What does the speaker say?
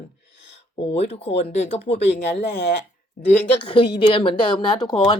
โอ้ยทุกคนเดือนก็พูดไปอย่างนั้นแหละ เดือนก็คือเดือนเหมือนเดิมนะทุกคน